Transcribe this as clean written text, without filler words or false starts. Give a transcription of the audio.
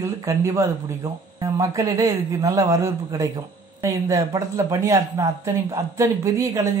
கண்டிப்பாக அது பிடிக்கும். மக்களிடையே இதுக்கு நல்ல வரவேற்பு கிடைக்கும். இந்த படத்தில் பணியாற்றின அத்தனை அத்தனை பெரிய கலைஞர்.